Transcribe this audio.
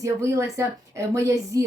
З'явилася моя зірка.